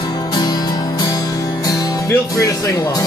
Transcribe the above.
Feel free to sing along.